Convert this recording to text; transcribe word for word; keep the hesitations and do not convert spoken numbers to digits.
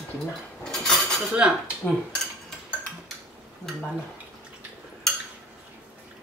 行了。这是啊。嗯。慢慢了。